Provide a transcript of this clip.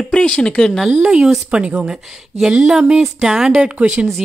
ப்ரிப்ரேஷனுக்கு நல்லா யூஸ் பண்ணிக்கோங்க. எல்லாமே ஸ்டாண்டர்ட் கொஷின்ஸ்.